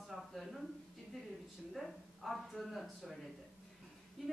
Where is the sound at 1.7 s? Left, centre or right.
Centre.